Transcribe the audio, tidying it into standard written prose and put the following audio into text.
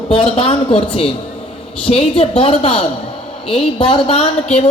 বরদান করছেন। সেই যে বরদান, এই বরদান কেবল।